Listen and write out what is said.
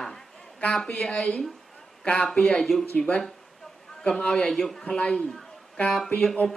ការពារអី? ការពារអាយុជីវិតកុំឲ្យអាយុខ្លី ការពារឧប